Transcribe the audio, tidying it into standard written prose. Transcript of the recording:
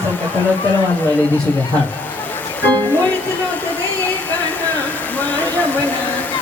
सारखा तडम तडम वाजवायला दिसू द्या. हा. मुळीच नव्हतं रे कान्हा माझ्या मना.